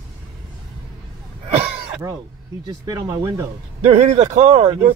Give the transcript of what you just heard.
Bro, he just spit on my window. They're hitting the car.